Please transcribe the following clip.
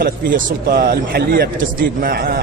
به السلطة المحلية بتسديد ما.